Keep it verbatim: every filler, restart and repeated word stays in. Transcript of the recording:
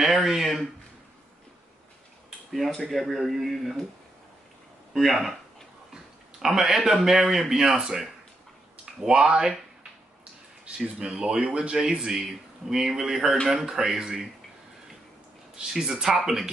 Marrying Beyonce, Gabrielle Union, and who? Rihanna. I'm gonna end up marrying Beyonce. Why? She's been loyal with Jay-Z. We ain't really heard nothing crazy. She's the top of the game.